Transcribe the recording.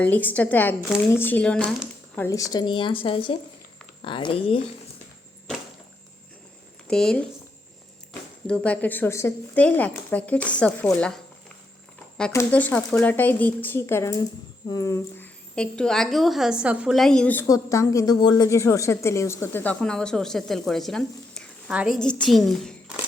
হরলিক্সটা তো একদমই ছিল না, হরলিক্সটা নিয়ে আসা হয়েছে। আর এই যে তেল, 2 প্যাকেট সর্ষের তেল, 1 প্যাকেট সফোলা। এখন তো সফোলাটাই দিচ্ছি, কারণ একটু আগেও সফোলা ইউজ করতাম, কিন্তু বললো যে সর্ষের তেল ইউজ করতে, তখন আবার সর্ষের তেল করেছিলাম। আর এই যে চিনি।